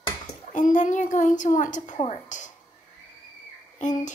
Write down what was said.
And then you're going to want to pour it into